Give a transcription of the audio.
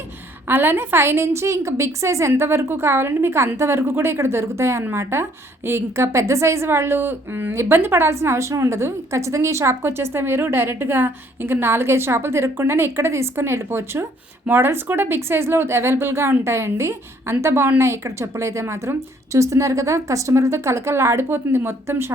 అలానే 5 నుంచి ఇంకా బిగ్ సైజ్ ఎంతవరకు కావాలంటే మీకు అంతవరకు కూడా ఇక్కడ దొరుకుతాయి అన్నమాట. ఇంకా పెద్ద సైజు వాళ్ళు ఇబ్బంది పడాల్సిన అవసరం ఉండదు. ఖచ్చితంగా ఈ షాప్కి వచ్చేస్తే మీరు డైరెక్ట్గా ఇంకా 4-5 షాపులు తిరగకుండానే ఇక్కడ తీసుకొని వెళ్ళిపోవచ్చు. మోడల్స్ కూడా బిగ్ సైజ్లో అవైలబుల్గా ఉంటాయండి. అంత బాగున్నాయి ఇక్కడ చెప్పులు అయితే మాత్రం. చూస్తున్నారు కదా, కస్టమర్లతో కలకల ఆడిపోతుంది మొత్తం.